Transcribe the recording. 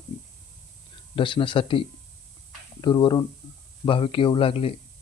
दर्शनासाठी दूरवरून भाविक येऊ लागले.